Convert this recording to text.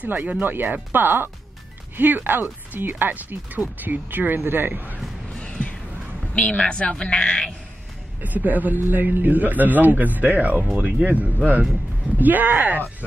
Like you're not yet, but who else do you actually talk to during the day? Me, myself, and I. It's a bit of a lonely. You've got the longest day out of all the years as well. Yeah.